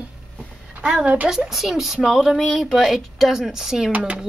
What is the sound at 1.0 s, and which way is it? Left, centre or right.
Speech, right.